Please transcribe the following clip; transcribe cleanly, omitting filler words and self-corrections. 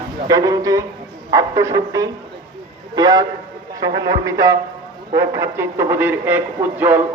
এদিনটি আত্মশুদ্ধি, ত্যাগ, সহমর্মিতা ও ভ্রাতৃত্ববোধের এক উজ্জ্বল।